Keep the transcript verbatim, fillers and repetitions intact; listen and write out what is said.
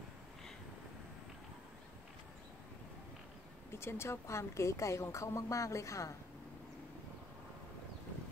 ดิฉันชอบความเก๋ไก๋ของเขามากๆเลยค่ะ